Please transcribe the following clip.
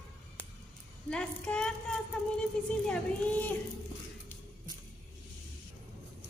Las cartas, está muy difícil de abrir.